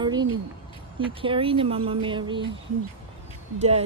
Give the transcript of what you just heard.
Gi-carry ni Mama Mary the